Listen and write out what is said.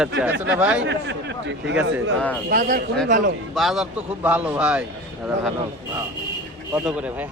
ঠিক আছে না ভাই? ঠিক আছে। হ্যাঁ। বাজার খুবই ভালো। বাজার তো খুব ভালো ভাই। বাজার ভালো। কত করে ভাই?